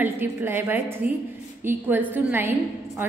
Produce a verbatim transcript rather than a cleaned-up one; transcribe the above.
Multiply by three equals to nine. और।